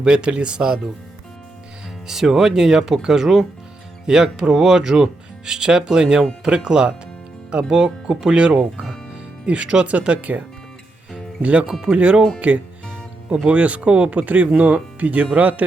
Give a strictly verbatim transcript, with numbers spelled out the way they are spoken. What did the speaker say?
Любителі саду. Сьогодні я покажу, як проводжу щеплення в приклад або копуліровка. І що це таке. Для копуліровки обов'язково потрібно підібрати.